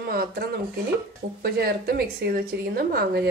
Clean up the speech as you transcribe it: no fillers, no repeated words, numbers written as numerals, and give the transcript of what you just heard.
മാത്രം നമുക്കിനി ഉപ്പ് ചേർത്ത് മിക്സ് ചെയ്ത് വെച്ചിരിക്കുന്ന മാങ്ങ.